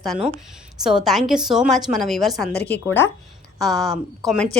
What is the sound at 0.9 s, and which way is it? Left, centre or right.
A woman's voice, centre.